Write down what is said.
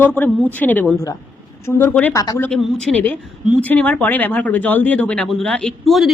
করে মুছে নেবে বন্ধুরা, সুন্দর করে পাতাগুলোকে মুছে নেবে। মুছে নেওয়ার পরে ব্যবহার করবে, জল দিয়ে ধোবে না বন্ধুরা। একটুও যদি